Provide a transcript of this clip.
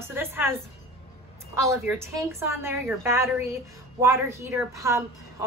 So this has all of your tanks on there, your battery, water heater, pump,